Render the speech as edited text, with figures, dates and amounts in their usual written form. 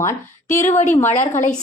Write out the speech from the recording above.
திருவடி மலர்களை.